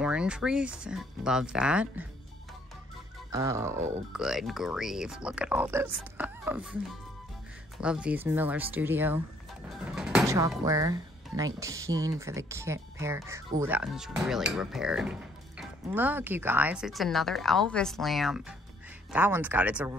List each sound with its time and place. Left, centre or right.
0.0 s speech: centre
3.3 s speech: centre
7.8 s speech: centre